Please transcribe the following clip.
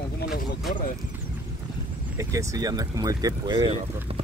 ¿Cómo lo corre? Es que eso ya no es como el que puede, ¿va?